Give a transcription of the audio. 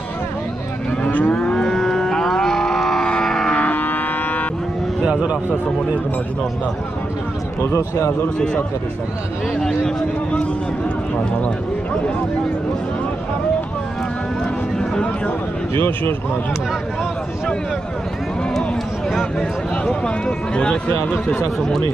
3700 сомонӣ ғуноҷино ина. Бозор 3300 кардестанд. Марҳамат. Ёш ёш ғуноҷино. Бозор 3300 сомонӣ.